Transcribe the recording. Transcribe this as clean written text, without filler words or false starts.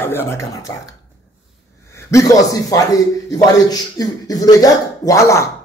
Career that kind of attack. Because if they get wahala.